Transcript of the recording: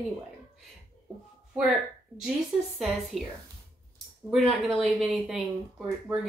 Anyway, where Jesus says here, we're not going to leave anything, we're